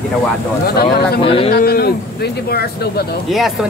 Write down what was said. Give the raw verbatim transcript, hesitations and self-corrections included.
Ginawa doon. So, yun lang Sa mga muna. nagtatanong, twenty-four hours daw ba to? Yes.